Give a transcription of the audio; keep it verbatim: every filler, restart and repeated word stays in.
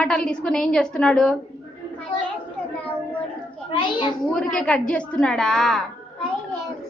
టమాటాలు తీసుకుని ఏం చేస్తున్నాడు? ఊరికే కట్ చేస్తున్నాడా?